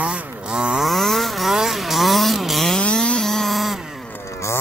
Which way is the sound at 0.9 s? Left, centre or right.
Centre.